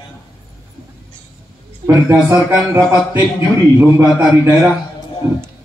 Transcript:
Berdasarkan rapat tim juri Lomba Tari Daerah.